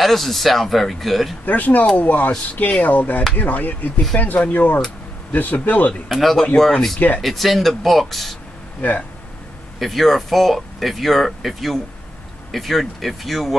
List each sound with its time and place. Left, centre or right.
0.0 s speech: centre
1.4 s speech: left
6.0 s speech: centre
8.8 s speech: left
9.8 s speech: centre